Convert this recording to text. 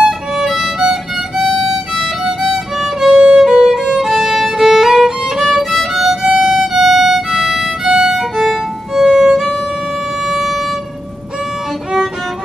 (no speech)